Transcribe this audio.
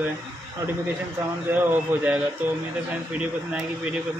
Notification sound जो है of हो जाएगा। तो उम्मीद है फ्रेंड्स वीडियो पसंद आएगी। वीडियो पसंद।